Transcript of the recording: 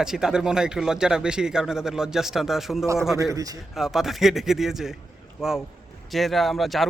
আছি তাদের মনে হয় একটু লজ্জাটা বেশি, এই কারণে তাদের লজ্জাস্থানটা সুন্দরভাবে পাতা দিয়ে ঢেকে দিয়েছে। ওয়াও, যেটা আমরা ঝাড়ু।